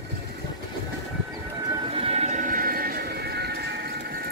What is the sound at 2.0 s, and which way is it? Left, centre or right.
Music, right.